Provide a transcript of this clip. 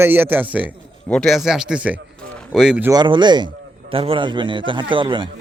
ইয়াতে আছে, বোটে আছে, আসতেছে। ওই জোয়ার হলে তারপর আসবে না, তো হাঁটতে পারবে না।